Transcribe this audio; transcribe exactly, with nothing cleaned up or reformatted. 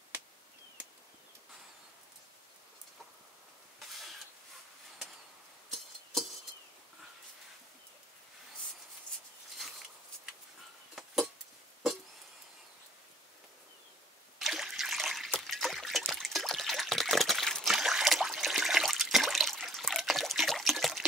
(no speech)